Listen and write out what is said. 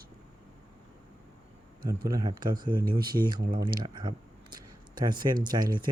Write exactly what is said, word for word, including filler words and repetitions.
เนินพฤหัสก็คือนิ้วชี้ของเรานี่แหละนะครับ ถ้าเส้นใจหรือเส้น